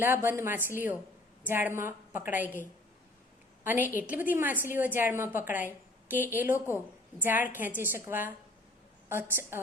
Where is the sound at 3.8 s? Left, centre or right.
Centre.